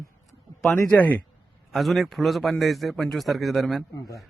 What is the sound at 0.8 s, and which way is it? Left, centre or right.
Speech, left.